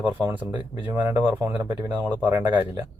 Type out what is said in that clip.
Performance ഉണ്ട്. ബിജു മേനോന്റെ പെർഫോമൻസിനെ പറ്റി പിന്നെ നമ്മൾ പറയേണ്ട കാര്യമില്ല.